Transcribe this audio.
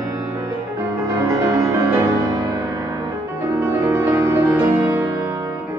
(no speech)